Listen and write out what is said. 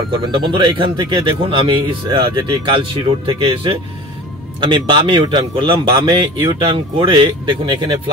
করবেন। তো বন্ধুরা, এখান থেকে দেখুন আমি যেটি কালশী রোড থেকে এসে আমি বামে ইউটার্ন করলাম। বামে ইউটার্ন করে দেখুন এখানে।